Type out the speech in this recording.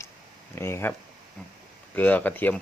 นี่ครับ เกลือกระเทียม